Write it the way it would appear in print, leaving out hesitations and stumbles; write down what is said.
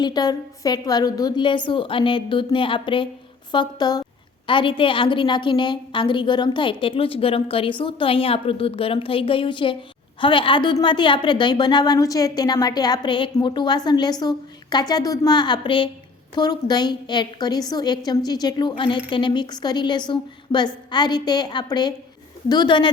Litre ફેટવાળું દૂધ લેશું અને દૂધને આપણે ફક્ત આ રીતે આંગળી નાખીને આંગળી ગરમ થાય તેટલું જ ગરમ કરીશું. તો અહીંયા આપણું દૂધ ગરમ થઈ ગયું છે. હવે આ દૂધમાંથી આપણે દહીં બનાવવાનું છે. તેના માટે આપણે એક મોટું વાસણ લેશું. કાચા દૂધમાં આપણે થોડુંક દહીં એડ કરીશું, 1 ચમચી જેટલું, અને તેને મિક્સ કરી લેશું. બસ, આ રીતે આપણે દૂધ અને